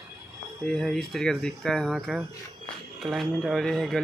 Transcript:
ये है इस तरीके से दिखता है यहाँ का क्लाइमेट। और ये है गली।